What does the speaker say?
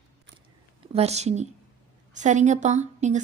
வர்ஷினி, சரிங்கப்பா, நீங்கள்.